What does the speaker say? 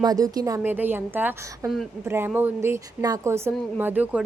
మధుకి నా మీద ఎంత ప్రేమ ఉంది. నా కోసం మధు కూడా.